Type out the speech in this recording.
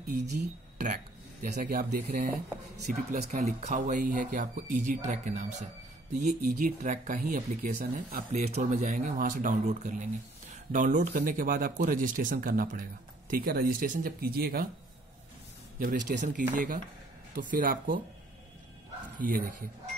Easy track. जैसा कि आप देख रहे हैं CP plus का लिखा हुआ ही है कि आपको ईजी ट्रैक के नाम से, तो ये ईजी ट्रैक का ही एप्लीकेशन है। आप प्ले स्टोर में जाएंगे, वहां से डाउनलोड कर लेंगे। डाउनलोड करने के बाद आपको रजिस्ट्रेशन करना पड़ेगा, ठीक है। रजिस्ट्रेशन जब रजिस्ट्रेशन कीजिएगा तो फिर आपको ये देखिए।